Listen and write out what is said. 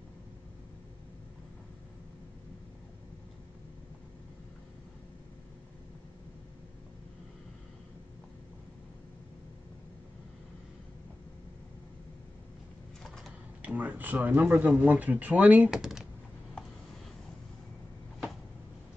All right, so I numbered them 1 through 20.